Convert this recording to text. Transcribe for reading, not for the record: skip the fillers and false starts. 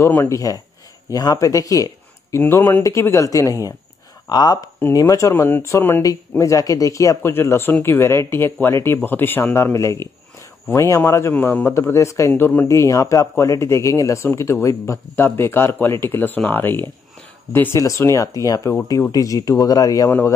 इंदौर मंडी है, यहाँ पे देखिए इंदौर मंडी की भी गलती नहीं है। आप नीमच और मंदसौर मंडी में जाके देखिए, आपको जो लहसुन की वैरायटी है, क्वालिटी बहुत ही शानदार मिलेगी। वहीं हमारा जो मध्य प्रदेश का इंदौर मंडी है, यहाँ पे आप क्वालिटी देखेंगे लहसुन की तो वही भद्दा बेकार क्वालिटी की लहसुन आ रही है। देसी लहसुन ही आती है यहाँ पे, ऊटी ऊटी G2 वगैरह, रियावन वगैरह।